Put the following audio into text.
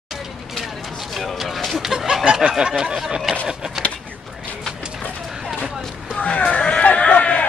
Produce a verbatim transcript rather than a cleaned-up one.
Still don't remember all that. Your brain.